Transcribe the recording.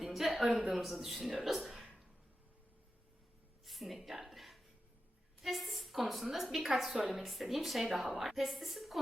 Arındığımızı düşünüyoruz. Sinek geldi. Pestisit konusunda birkaç söylemek istediğim şey daha var. Pestisit